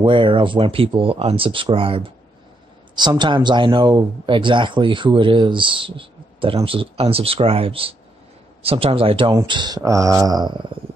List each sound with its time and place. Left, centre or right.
0.0 s speech: right